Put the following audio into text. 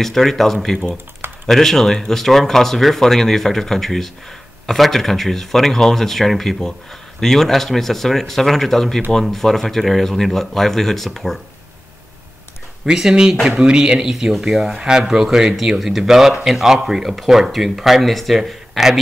Least 30,000 people. Additionally, the storm caused severe flooding in the affected countries, flooding homes and stranding people. The UN estimates that 700,000 people in flood-affected areas will need livelihood support. Recently, Djibouti and Ethiopia have brokered a deal to develop and operate a port during Prime Minister Abiy.